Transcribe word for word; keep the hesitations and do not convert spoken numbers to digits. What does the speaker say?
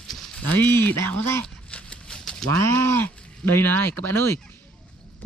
Đây, đào ra. Wow, đây này các bạn ơi.